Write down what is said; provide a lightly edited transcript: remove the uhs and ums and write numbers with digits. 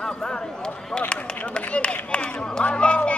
Now batting, number 8, Milo.